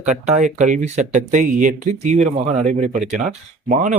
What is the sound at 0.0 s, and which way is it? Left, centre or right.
Speech, right.